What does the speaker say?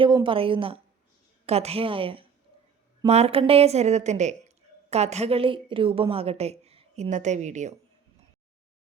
പറയുന്ന കഥയായ മാർക്കണ്ഡേയ ചരിതത്തിന്റെ കഥകളി രൂപമാകട്ടെ ഇന്നത്തെ വീഡിയോ.